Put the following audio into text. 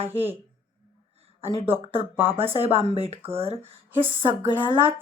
आहे. आणि डॉक्टर बाबासाहेब आंबेडकर हे सगळ्याला.